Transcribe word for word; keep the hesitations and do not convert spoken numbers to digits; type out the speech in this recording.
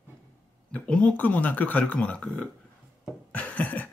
で、重くもなく軽くもなく。